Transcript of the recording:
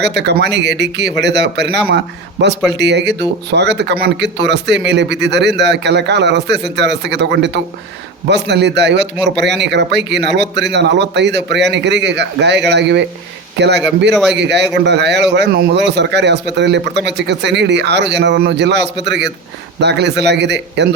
ಸ್ವಾಗತ ಕಮಾನಿಗೆ ಡಿಕ್ಕಿ ಹೊಡೆದ ಪರಿಣಾಮ ಬಸ್ ಪಲ್ಟಿಯಾಗಿದ್ದು, ಸ್ವಾಗತ ಕಮಾನು ಕಿತ್ತು ರಸ್ತೆಯ ಮೇಲೆ ಬಿದ್ದಿದ್ದರಿಂದ ಕೆಲಕಾಲ ರಸ್ತೆ ಸಂಚಾರ ಸ್ಥಗಿತಗೊಂಡಿತು. ಬಸ್ನಲ್ಲಿದ್ದ 53 ಪ್ರಯಾಣಿಕರ ಪೈಕಿ 40ರಿಂದ 45 ಪ್ರಯಾಣಿಕರಿಗೆ ಗಾಯಗಳಾಗಿವೆ. ಕೆಲ ಗಂಭೀರವಾಗಿ ಗಾಯಗೊಂಡ ಗಾಯಾಳುಗಳನ್ನು ಮೊದಲು ಸರ್ಕಾರಿ ಆಸ್ಪತ್ರೆಯಲ್ಲಿ ಪ್ರಥಮ ಚಿಕಿತ್ಸೆ ನೀಡಿ 6 ಜನರನ್ನು ಜಿಲ್ಲಾ ಆಸ್ಪತ್ರೆಗೆ ದಾಖಲಿಸಲಾಗಿದೆ ಎಂದು.